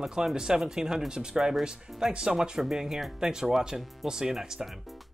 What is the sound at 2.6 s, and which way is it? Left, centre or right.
Speech, centre.